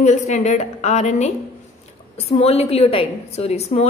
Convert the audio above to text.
Single stranded RNA, small nucleotide, sorry, small.